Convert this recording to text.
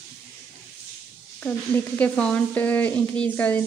लिख के font increase कर।